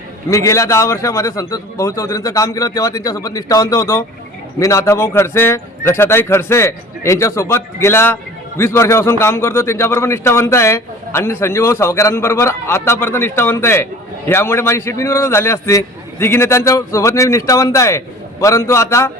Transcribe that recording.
मी गेल्या 10 वर्षामध्ये संतोष भाऊ चौधरींचं काम केलं, तेव्हा त्यांच्यासोबत निष्ठावंत होतो. मी नाथाभाऊ खडसे, रक्षाताई खडसे यांच्यासोबत गेल्या 20 वर्षापासून काम करतो, त्यांच्याबरोबर निष्ठावंत आहे आणि संजय भाऊ सावकारांबरोबर आतापर्यंत निष्ठावंत आहे. यामुळे माझी सीट बिनविरोध झाली असती. तिघी नेत्यांच्या सोबत मी निष्ठावंत आहे, परंतु आता.